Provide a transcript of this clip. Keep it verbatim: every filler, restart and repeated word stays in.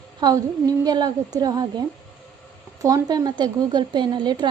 ಹೌದು, ನಿಮಗೆಲ್ಲ ಗೊತ್ತಿರೋ ಹಾಗೆ ಫೋನ್ಪೇ ಮತ್ತು ಗೂಗಲ್ ಪೇನಲ್ಲಿ.